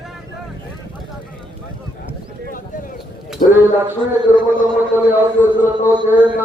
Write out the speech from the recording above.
శ్రీ లక్ష్మీ తిరుపతమ్మ తల్లి ఆశీస్సులతో.